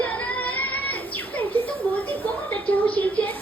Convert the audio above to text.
वैसे तुम बोलती बहुत अच्छा हो शिनचैन।